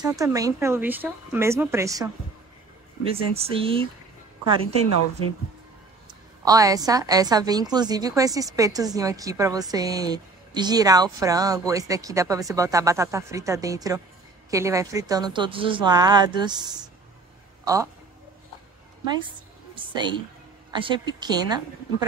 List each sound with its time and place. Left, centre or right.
0.0 s a woman's voice: centre
3.1 s speech: centre
6.4 s a woman's voice: centre
19.7 s a woman's voice: centre